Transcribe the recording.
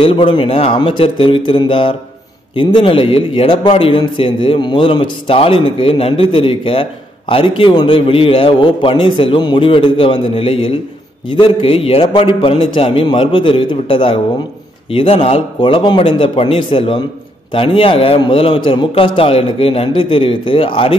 செயல்படும் என அமைச்சர் தெரிவித்திருந்தார். இந்த நிலையில் எடப்பாடியுடன் சேர்ந்து முதலமைச்சர் ஸ்டாலினுக்கு நன்றி தெரிவிக்க அறிக்கை ஒன்றை வெளியிட ஓ பன்னீர்செல்வம் முடிவெடுக்க வந்த நிலையில் இதற்கு எடப்பாடி பழனிசாமி மறுப்பு தெரிவித்து விட்டதாகவும், இதனால் குழப்பமடைந்த பன்னீர்செல்வம் தனியாக முதலமைச்சர் மு க ஸ்டாலினுக்கு நன்றி தெரிவித்து